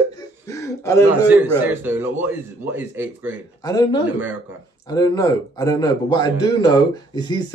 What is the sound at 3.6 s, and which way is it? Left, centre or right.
Speech, centre.